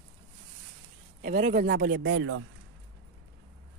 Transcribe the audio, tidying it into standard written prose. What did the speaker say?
È vero che il Napoli è bello.